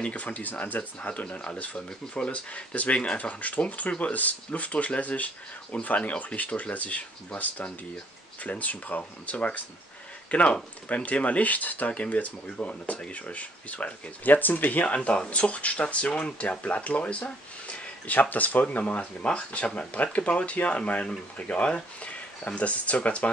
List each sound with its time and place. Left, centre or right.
0.1 s speech: left
2.3 s speech: left
14.2 s speech: left
15.0 s speech: left
18.3 s speech: left
21.5 s speech: left